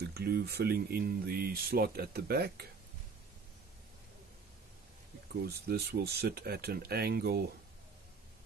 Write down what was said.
The glue filling in the slot at the back, because this will sit at an angle.